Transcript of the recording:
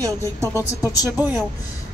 Tej pomocy potrzebują.